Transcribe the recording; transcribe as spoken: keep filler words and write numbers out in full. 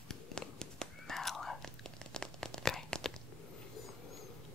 Malachite.